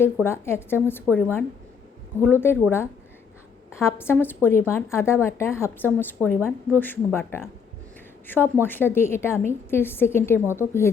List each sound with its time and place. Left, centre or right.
0.3 s a woman's voice: centre
8.6 s a woman's voice: centre